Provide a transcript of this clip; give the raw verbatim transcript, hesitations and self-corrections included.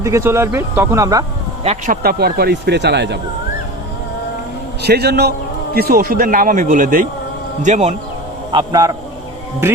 দিকে চলে আসবে, তখন আমরা এক সপ্তাহ পর পর স্প্রে চালায় যাব। সেই জন্য কিছু ওষুধের নাম আমি বলে দেই, যেমন আপনার।